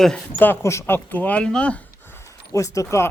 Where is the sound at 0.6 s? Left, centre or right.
Left.